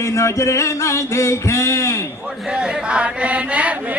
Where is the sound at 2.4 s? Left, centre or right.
Centre.